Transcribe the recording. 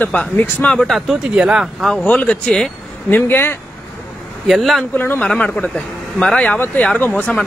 Mix ಮಾಡ್ಬಿಟ್ಟು ಆ ತೂತಿದೆಯಲ್ಲ ಆ ಹೋಲ್ಗಚ್ಚಿ ನಿಮಗೆ ಎಲ್ಲ ಅನುಕೂಲನೂ ಮರ ಮಾಡ್ಕೊಡುತ್ತೆ. ಮರ ಯಾವತ್ತೂ ಯಾರಿಗೂ ಮೋಸ ಮಾಡ.